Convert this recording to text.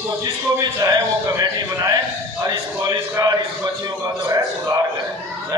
तो जिसको भी चाहे वो कमेटी बनाए और इस कॉलेज का और इस बच्चियों का जो है सुधार करें।